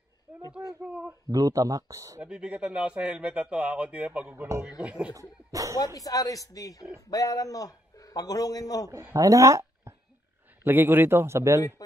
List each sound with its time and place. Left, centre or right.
0.8 s speech: centre
1.3 s speech: right
2.2 s speech: centre
5.5 s speech: right
5.9 s a man's voice: left
9.1 s speech: right
10.6 s speech: right